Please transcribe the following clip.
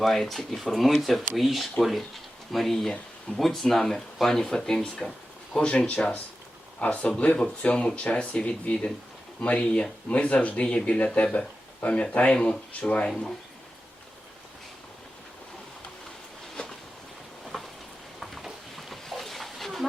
І формується в твоїй школі. Марія, будь з нами, пані Фатимська, в кожен час, а особливо в цьому часі відвідин. Марія, ми завжди є біля тебе, пам'ятаємо, чуваємо.